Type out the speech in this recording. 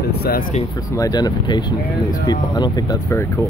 Is asking for some identification from these people. I don't think that's very cool.